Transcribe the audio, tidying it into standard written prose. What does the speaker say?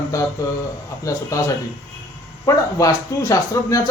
आणतात आपल्या स्वतःसाठी. पण वास्तुशास्त्रज्ञाचा.